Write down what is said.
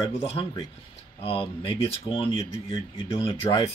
With the hungry. Maybe it's going, you're doing a drive.